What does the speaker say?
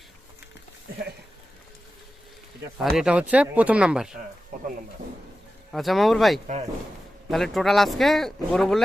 আর এটা হচ্ছে প্রথম নাম্বার। হ্যাঁ, প্রথম নাম্বার। আচ্ছা মামুর ভাই, হ্যাঁ। তাহলে টোটাল আজকে গরু বললেন।